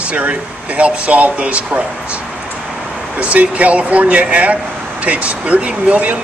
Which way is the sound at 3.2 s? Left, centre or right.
Right.